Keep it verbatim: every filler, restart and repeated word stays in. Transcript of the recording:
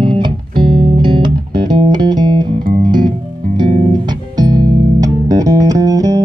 (no speech)